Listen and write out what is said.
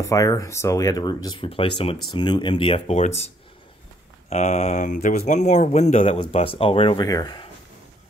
Fire, so we had to just replace them with some new MDF boards. There was one more window that was busted. Oh, right over here.